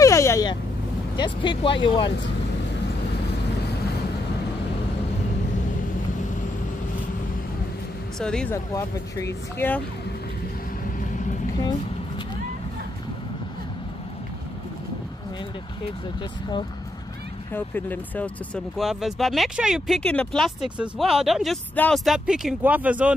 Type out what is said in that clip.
Yeah. Just pick what you want. So these are guava trees here. Okay. And the kids are just helping themselves to some guavas. But make sure you pick in the plastics as well. Don't just now start picking guavas all